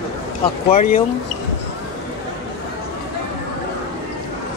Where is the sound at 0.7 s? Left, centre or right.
Left.